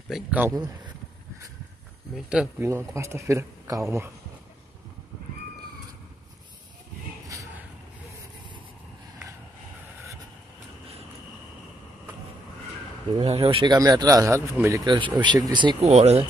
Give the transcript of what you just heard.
Bem calmo, né? Bem tranquilo, uma quarta-feira calma. Eu já vou chegar meio atrasado, família, que eu chego de 5 horas, né?